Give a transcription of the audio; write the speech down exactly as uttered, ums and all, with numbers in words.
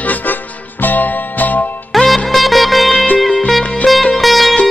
(no speech)